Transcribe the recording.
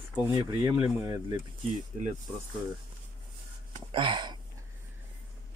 Вполне приемлемые для 5 лет простоя.